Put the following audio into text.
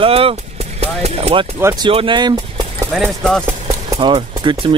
Hello. Hi. What's your name? My name is Das. Oh, good to meet.